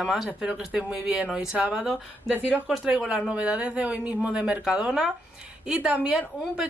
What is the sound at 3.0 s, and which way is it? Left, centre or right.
Speech, centre.